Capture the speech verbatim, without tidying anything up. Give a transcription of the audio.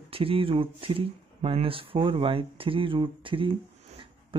Three root three minus four by three root three.